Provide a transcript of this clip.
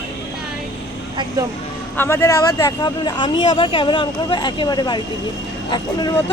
একদম আমাদের আবার দেখা হবে, আমি আবার ক্যামেরা অন করবো একেবারে বাড়িতে গিয়ে। এখনের মতো।